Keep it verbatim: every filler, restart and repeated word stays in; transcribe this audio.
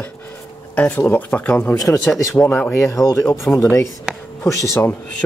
Air filter box back on. I'm just going to take this one out here, hold it up from underneath, push this on.